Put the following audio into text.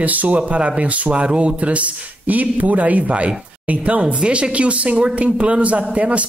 pessoa para abençoar outras e por aí vai. Então, veja que o Senhor tem planos até nas